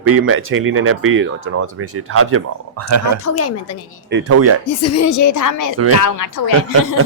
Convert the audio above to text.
ပေးမဲ့အချိန်လေးနည်းနည်းပေးရတော့ကျွန်တော်ဆံပင်ရှည်ထားဖြစ်မှာပေါ့။ ဟာထုတ်ရိုက်မယ်တကယ်ကြီး။ အေးထုတ်ရိုက်။ ဒီဆံပင်ရှည်ထားမဲ့ကောင်းငါထုတ်ရိုက်။